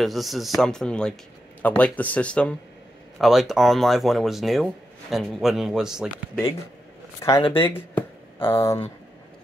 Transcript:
This is something like, I like the system. I liked OnLive when it was new and when it was like big, kind of big.